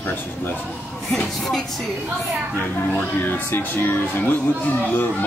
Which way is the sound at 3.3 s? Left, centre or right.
Left.